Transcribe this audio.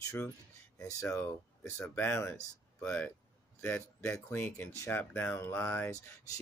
Truth. And so it's a balance, but that queen can chop down lies.